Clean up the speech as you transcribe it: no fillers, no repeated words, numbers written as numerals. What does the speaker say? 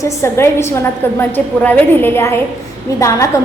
सगळे विश्वनाथ कदमांचे पुरावे दिलेले आहेत. मी दाना.